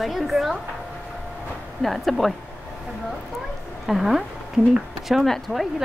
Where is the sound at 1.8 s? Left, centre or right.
Centre.